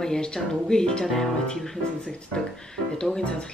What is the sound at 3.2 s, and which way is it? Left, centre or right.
Speech, left.